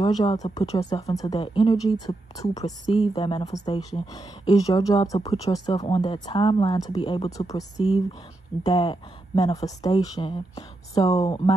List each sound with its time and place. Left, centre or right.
0.0 s speech: left
8.6 s speech: centre